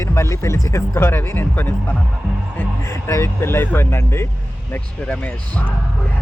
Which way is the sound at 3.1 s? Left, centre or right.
Centre.